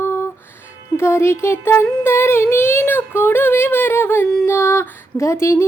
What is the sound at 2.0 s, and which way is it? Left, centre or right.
Child singing, left.